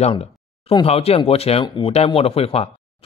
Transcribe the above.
样的。宋朝建国前五代末的绘画。